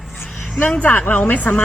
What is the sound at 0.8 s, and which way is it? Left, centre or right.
Speech, left.